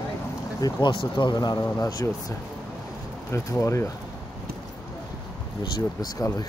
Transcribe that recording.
I posle toga, naravno, naš život se pretvorio u život bez kalorija.